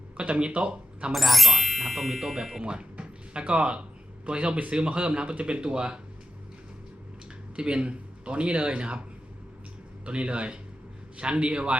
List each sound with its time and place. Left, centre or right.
0.2 s speech: right
1.1 s speech: centre
2.6 s speech: right
7.5 s speech: right
10.1 s speech: right